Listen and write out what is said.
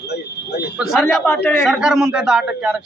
पण सरकार म्हणतंय 10% आरक्षण.